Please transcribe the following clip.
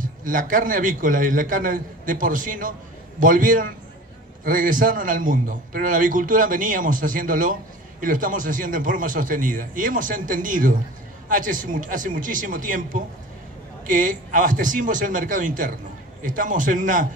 La carne avícola y la carne de porcino volvieron, regresaron al mundo, pero la avicultura veníamos haciéndolo y lo estamos haciendo en forma sostenida. Y hemos entendido hace muchísimo tiempo que abastecimos el mercado interno. Estamos en una